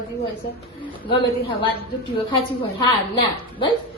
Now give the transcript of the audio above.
હોય છે, ગમે તે, હા, વાત જુઠ્ઠી હોય, સાચી હોય, હા ના, બસ.